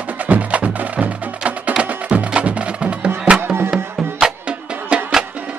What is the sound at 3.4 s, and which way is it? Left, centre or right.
Music, right.